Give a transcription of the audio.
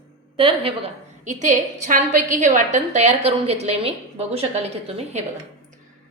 तर हे बघा, इथे छानपैकी हे वाटण तयार करून घेतलंय मी, बघू शकाल इथे तुम्ही. हे बघा.